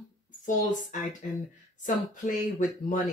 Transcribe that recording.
Falseheid and some play with money.